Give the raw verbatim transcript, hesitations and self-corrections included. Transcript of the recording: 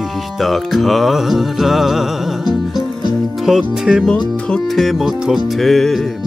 だから、とてもとてもとて。